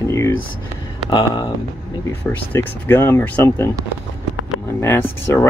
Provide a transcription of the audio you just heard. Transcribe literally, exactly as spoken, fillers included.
Use um, maybe for sticks of gum or something. My masks are